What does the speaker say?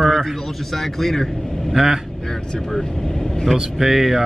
Do the UltraSide cleaner. They're super. Those pay.